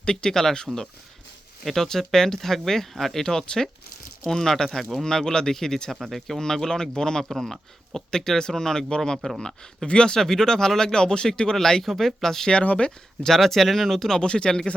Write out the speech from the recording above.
প্রত্যেকটি কালার সুন্দর। এটা হচ্ছে প্যান্ট থাকবে, আর এটা হচ্ছে ওড়নাটা থাকবে। ওড়নাগুলো দেখিয়ে দিচ্ছি আপনাদেরকে। ওড়নাগুলো অনেক বড় মাপের ওড়না, প্রত্যেকটা ড্রেসের ওড়না অনেক বড় মাপের ওড়না। তো ভিউয়ার্সরা, ভিডিওটা ভালো লাগলে অবশ্যই একটু করে লাইক হবে, প্লাস শেয়ার হবে। যারা চ্যানেলে নতুন অবশ্যই চ্যানেলকে